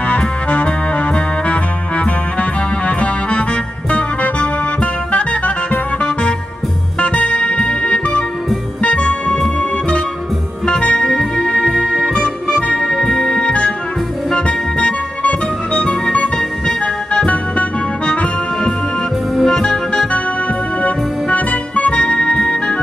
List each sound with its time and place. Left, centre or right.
0.0 s music: left
11.1 s music: centre
19.3 s music: centre
19.9 s organ: left
20.8 s music: left